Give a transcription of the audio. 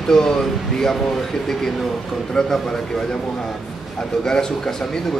Digamos, gente que nos contrata para que vayamos a tocar a sus casamientos.